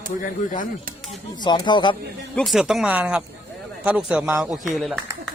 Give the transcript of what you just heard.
คุยกันคุยกัน สอนเข้าครับ ลูกเสิร์ฟต้องมานะครับ ถ้าลูกเสิร์ฟมาโอเคเลยล่ะ